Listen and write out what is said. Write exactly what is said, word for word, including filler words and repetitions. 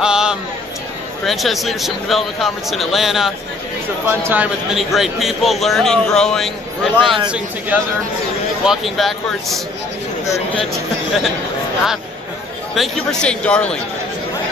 Um, Franchise Leadership and Development Conference in Atlanta. It's a fun time with many great people, learning, growing, advancing together, walking backwards. Very good. Thank you for saying darling.